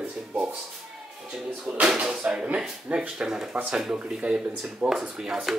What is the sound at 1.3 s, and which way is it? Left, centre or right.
Speech, centre.